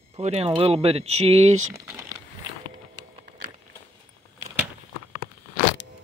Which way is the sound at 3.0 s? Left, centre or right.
Centre.